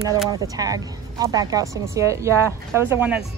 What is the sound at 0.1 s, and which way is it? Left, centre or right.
Speech, centre.